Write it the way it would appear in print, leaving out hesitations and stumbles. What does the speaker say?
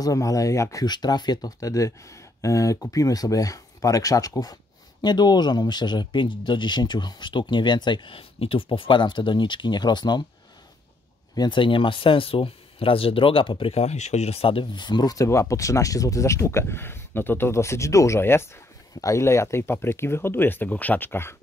Ale jak już trafię, to wtedy kupimy sobie parę krzaczków. Niedużo, no myślę, że 5 do 10 sztuk, nie więcej. I tu powkładam w te doniczki, niech rosną. Więcej nie ma sensu. Raz, że droga papryka, jeśli chodzi o rozsady, w mrówce była po 13 zł za sztukę. No to dosyć dużo jest. A ile ja tej papryki wyhoduję z tego krzaczka?